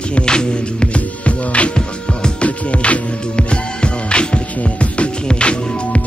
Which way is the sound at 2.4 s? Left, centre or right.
Left.